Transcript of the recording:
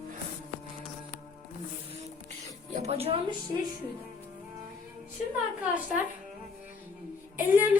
Yapacağımız şey şuydu. Şimdi arkadaşlar, ellerinizi